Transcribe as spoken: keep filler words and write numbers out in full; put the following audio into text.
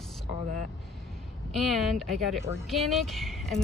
All that. And I got it organic, and